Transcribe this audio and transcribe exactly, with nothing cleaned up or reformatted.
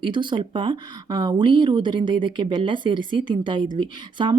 ಇದು ಸ್ವಲ್ಪ ಹುಳಿ ಇರುವುದರಿಂದ ಇದಕ್ಕೆ ಬೆಲ್ಲ ಸೇರಿಸಿ ತಿಂತಾ ಇದ್ವಿ. ಸಾಮಾನ್ಯ.